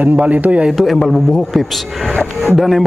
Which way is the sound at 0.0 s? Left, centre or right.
Right.